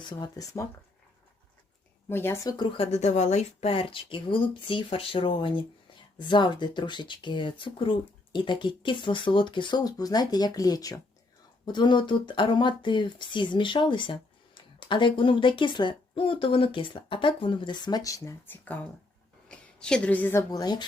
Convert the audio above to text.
Збалансувати смак. Моя свекруха додавала і в перчики, голубці фаршировані. Завжди трошечки цукру і такий кисло-солодкий соус, бо, знаєте, як лечо. От воно тут аромати всі змішалися, але як воно буде кисле, ну то воно кисле. А так воно буде смачне, цікаве. Ще, друзі, забула, якщо